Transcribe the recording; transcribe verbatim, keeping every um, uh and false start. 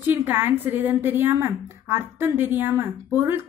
கொஸ்டினுக்கு ஆன்சர் எதுன்னு தெரியாமல், அர்த்தம் தெரியாமல், பொருள்.